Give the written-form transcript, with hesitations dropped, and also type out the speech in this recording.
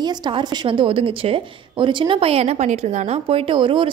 Star fish வந்து ஒதுங்குச்சு. ஒரு சின்ன பையன் என்ன பண்ணிட்டு இருந்தான்னா, போயிட்டு ஒரு ஒரு